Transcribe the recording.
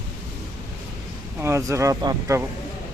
আজ রাত 8টা।